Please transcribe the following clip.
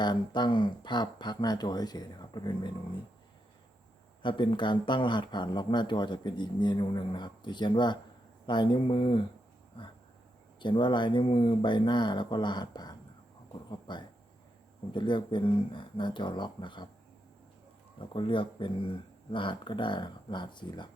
การตั้งภาพพักหน้าจอเฉยๆนะครับจะเป็นเมนูนี้ ถ้าเป็นการตั้งรหัสผ่านล็อกหน้าจอจะเป็นอีกเมนูหนึ่งนะครับ จะเขียนว่าลายนิ้วมือ เขียนว่าลายนิ้วมือใบหน้าแล้วก็รหัสผ่านนะครับกดเข้าไป ผมจะเลือกเป็นหน้าจอล็อกนะครับ แล้วก็เลือกเป็นรหัสก็ได้นะครับ รหัสสี่หลัก